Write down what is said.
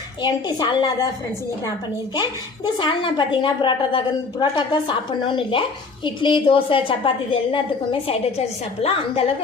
Empty சால்னா தான் friends இன்றைக்கி நான் பண்ணியிருக்கேன். இந்த சால்னா பார்த்தீங்கன்னா புரோட்டா தான் சாப்பிட்ணுன்னு இல்லை, இட்லி, தோசை, சப்பாத்தி இது எல்லாத்துக்குமே சைடு வச்சு சாப்பிட்லாம். அந்தளவுக்கு.